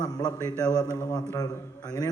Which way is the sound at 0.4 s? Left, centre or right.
Right.